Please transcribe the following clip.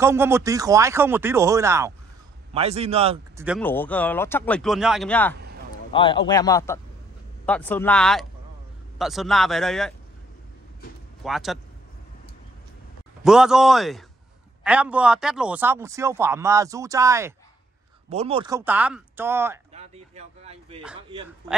Không có một tí khói, không một tí đổ hơi nào. Máy zin tiếng nổ nó chắc lịch luôn nhá anh em nhá. Rồi, ông em tận Sơn La ấy. Tận Sơn La về đây đấy. Quá chất. Vừa rồi em vừa test lổ xong siêu phẩm Yuchai 4108 cho đi theo các anh về Bắc Yên.